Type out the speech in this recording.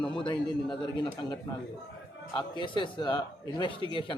నమోదైంది నిన్న జరిగిన సంఘటనలు. ఆ కేసెస్ ఇన్వెస్టిగేషన్.